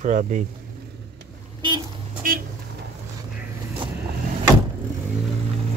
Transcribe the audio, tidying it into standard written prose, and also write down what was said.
Пробег.